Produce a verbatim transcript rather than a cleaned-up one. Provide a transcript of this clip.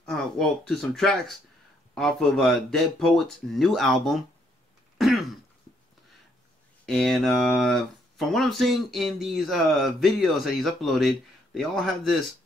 Uh, well, to some tracks off of uh, Dead Poets' new album. And uh, from what I'm seeing in these uh, videos that he's uploaded, they all have this.